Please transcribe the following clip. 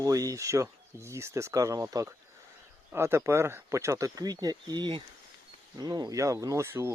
Їй що їсти, скажімо так. А тепер початок квітня і, ну, я вносю.